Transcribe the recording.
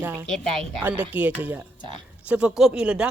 เอ็ดได้กะ อันตะเกียจะยะ จ้ะ เสฟกบอีละด